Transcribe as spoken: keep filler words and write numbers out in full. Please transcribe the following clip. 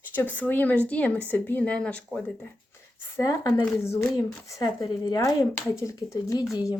Щоб своїми ж діями собі не нашкодити. Все аналізуємо, все перевіряємо, а тільки тоді діємо.